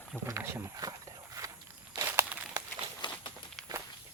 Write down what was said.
Nawala siya, mga ka-hunter.